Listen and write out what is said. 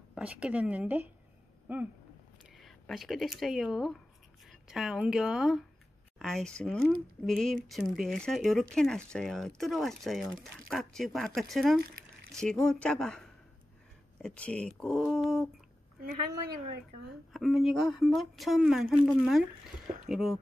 맛있게 됐는데? 응, 맛있게 됐어요. 자, 옮겨. 아이싱은 미리 준비해서 이렇게 놨어요. 뚫어왔어요. 다 꽉 쥐고 아까처럼 쥐고 짜봐. 그렇지, 꾹. 근데 할머니가 좀. 할머니가 한번 처음만 한 번만 이렇게.